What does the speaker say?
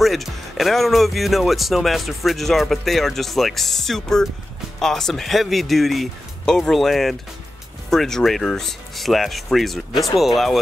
Fridge. And I don't know if you know what SnoMaster fridges are, but they are just like super awesome, heavy duty overland refrigerators slash freezer. This will allow